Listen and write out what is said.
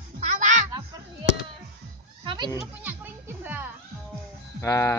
Papa. Lapar dia. Kami dulu punya kelinci, Mbak. Nah.